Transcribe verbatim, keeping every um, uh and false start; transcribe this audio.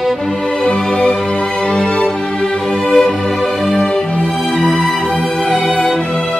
(no speech)